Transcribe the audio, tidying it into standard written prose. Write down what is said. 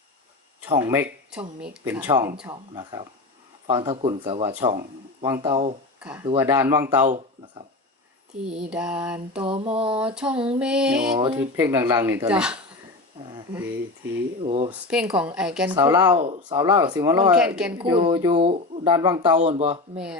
ช่องเม็ก ช่องเม็ก เป็นช่อง เป็นช่อง นะครับ ฟังทั้งคุณก็ว่าช่องวังเตา ค่ะ หรือว่าด่านวังเตานะครับ ที่ด่านตมช่องเม็ก โอ้ที่เพลงดังๆนี่ตอนนี้ จ้ะ ที่โอ้ เพลงของไอ้แกน สาวเล่าวสาวเล่าวสิมาลอย มนต์แคนแก่นคูน อยู่ด่านวังเตาหั่นบ่ แม่